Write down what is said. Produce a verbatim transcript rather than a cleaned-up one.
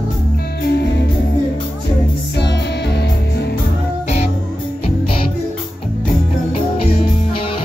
Even if it takes all night, I think I love you, I think I love you.